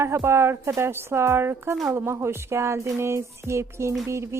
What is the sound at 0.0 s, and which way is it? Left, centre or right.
A woman's voice, right.